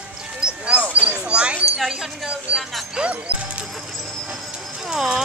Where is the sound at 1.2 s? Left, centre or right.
Centre.